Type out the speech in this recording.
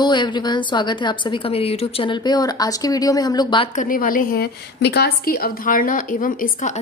Hello everyone, स्वागत है आप सभी का मेरे यूट्यूब चैनल पे। और आज के वीडियो में हम लोग बात करने वाले हैं विकास की अवधारणा एवं इसका।